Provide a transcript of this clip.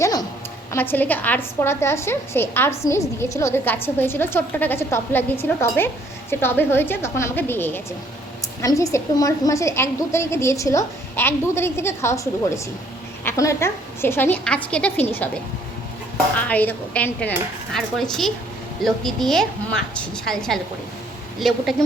জানো, আমার ছেলেকে আর্টস পড়াতে আসে, সেই আর্টস মিস দিয়েছিল, ওদের গাছে হয়েছিল, ছোট্ট একটা গাছে টব লাগিয়েছিল, টবে, সে টবে হয়েছে, তখন আমাকে দিয়ে গেছে। আমি সেই সেপ্টেম্বর মাসের 1-2 তারিখে দিয়েছিল, 1-2 তারিখ থেকে খাওয়া শুরু করেছি, এখনও এটা শেষ হয়নি, আজকে এটা ফিনিশ হবে। আর এই দেখো ট্যান ট্যান, আর করেছি লতি দিয়ে মাছ ঝাল ঝাল করে, লেবুটাকে।